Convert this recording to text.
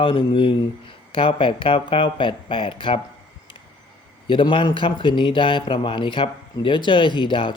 911 989988 ครับ เยอรมันค่ำคืนนี้ได้ประมาณนี้ครับ เดี๋ยวเจอทีดาว